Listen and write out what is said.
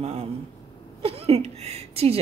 TJ.